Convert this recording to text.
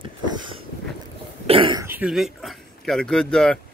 Excuse me. Got a good